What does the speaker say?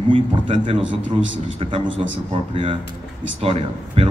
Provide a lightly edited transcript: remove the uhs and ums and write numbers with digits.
Muy importante, nosotros respetamos nuestra propia historia, pero